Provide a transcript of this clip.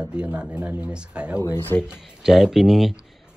दादी और नाने नानी ने सिखाया हुआ है इसे चाय पीनी है।